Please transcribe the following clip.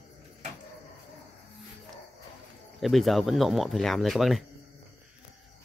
Đấy, bây giờ vẫn nọ mọn phải làm rồi các bác này.